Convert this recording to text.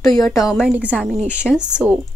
to your term and examinations. So